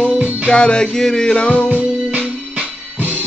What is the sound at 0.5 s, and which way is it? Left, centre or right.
Music, left.